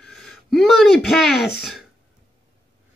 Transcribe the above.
Money Pass.